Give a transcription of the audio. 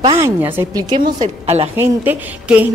Campañas, expliquemos a la gente qué es.